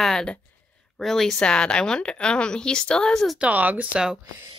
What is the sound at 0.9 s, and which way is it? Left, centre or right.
Speech, centre.